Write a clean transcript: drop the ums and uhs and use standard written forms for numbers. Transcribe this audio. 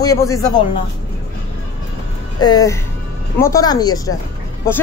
Bo jest za wolna. Motorami jeszcze. Bo